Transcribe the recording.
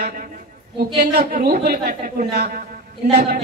ముఖ్యంగా గ్రూపులు కట్టకుండా ఇందాక.